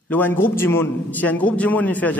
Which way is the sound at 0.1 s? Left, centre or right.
Centre.